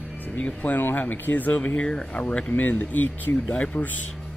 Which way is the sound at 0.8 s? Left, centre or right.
Left.